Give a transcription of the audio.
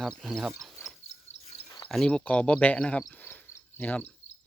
ครับนี่ครับ อันนี้กอบ่แบะนะครับ นี่ครับ